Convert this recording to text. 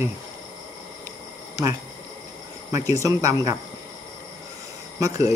มากินส้มตำกับ มะเขือ